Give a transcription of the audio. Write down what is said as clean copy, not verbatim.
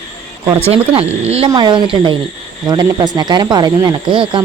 കുറച്ച് കഴിയുമ്പോൾ നല്ല മഴ വന്നിട്ടുണ്ടായിനി. അതുകൊണ്ട് തന്നെ പ്രശ്നക്കാരൻ പറയുന്നത് എനിക്ക് കേൾക്കാൻ.